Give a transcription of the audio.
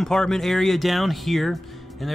Compartment area down here, and